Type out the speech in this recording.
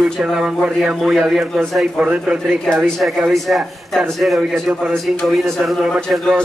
Lucha en la vanguardia, muy abierto el 6, por dentro el 3, cabeza a cabeza, tercera ubicación para el 5, viene cerrando la marcha el 2.